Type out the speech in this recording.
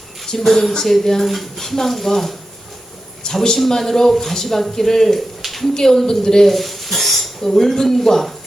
진보 정치에 대한 희망과 자부심만으로 가시밭길을 함께 온 분들의 그 울분과.